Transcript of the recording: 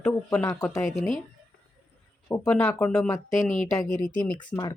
ಉಪ್ಪನ್ನು ಹಾಕ್ಕೋತಾ ಇದ್ದೀನಿ. ಉಪ್ಪನ್ನು ಹಾಕ್ಕೊಂಡು ಮತ್ತೆ ನೀಟಾಗಿ ಈ ರೀತಿ ಮಿಕ್ಸ್.